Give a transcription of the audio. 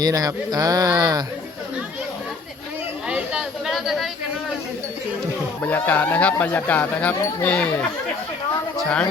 นี้นะครับ บรรยากาศนะครับบรรยากาศนะครับนี่ ช้าง